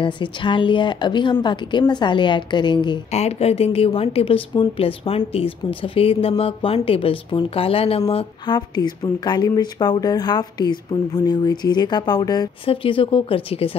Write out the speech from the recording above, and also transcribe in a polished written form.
तरह से छान लिया है। अभी हम बाकी के मसाले ऐड करेंगे। ऐड कर देंगे 1 tablespoon plus 1 teaspoon सफ़ेद नमक, 1 टेबलस्पून काला नमक, हाफ टी स्पून काली मिर्च powder, half teaspoon भुने हुए जीरे का पाउडर। सब चीज़ों को करछी के साथ।